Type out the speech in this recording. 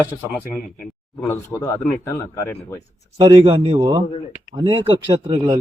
ಅಷ್ಟು ಸಮಸ್ಯೆಗಳನ್ನ ಕಂಡುಕೊಳ್ಳಿಸ್ಬೋದು. ಅದನ್ನ ನಿಟ್ಟಿನಲ್ಲಿ ನಾನು ಕಾರ್ಯನಿರ್ವಹಿಸ್ತೀನಿ ಸರ್. ಸರ್, ಈಗ ನೀವು ಅನೇಕ ಕ್ಷೇತ್ರಗಳಲ್ಲಿ.